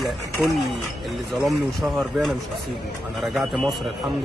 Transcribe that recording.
كل اللي ظلمني وشهر بيا أنا مش هسيبه. أنا رجعت مصر الحمد.